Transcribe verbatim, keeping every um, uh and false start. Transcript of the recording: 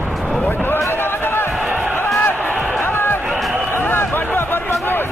Борьба, борьба.